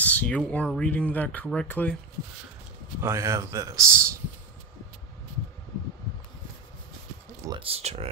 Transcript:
You are reading that correctly. I have this. Let's turn.